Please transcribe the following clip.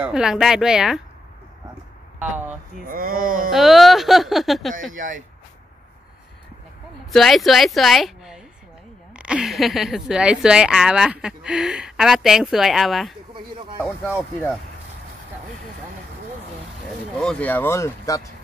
ฝรั่งได้ด้วยอ่ะ Wow, die ist groß. เออ ใหญ่ สวยสวยสวย สวยสวย สวยสวยอาวะอาวะแตงสวยอาวะ Guck mal hier noch ein. Unten auch wieder. Da unten ist eine große. Ja, die große, jawohl. Das.